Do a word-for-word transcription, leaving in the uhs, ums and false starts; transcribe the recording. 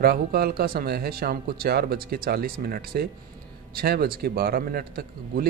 राहु काल का समय है शाम को चार बज के चालीस मिनट से छः बज के बारह मिनट तक। गुलिक।